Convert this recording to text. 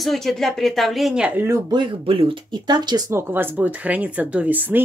Используйте для приготовления любых блюд. И так чеснок у вас будет храниться до весны.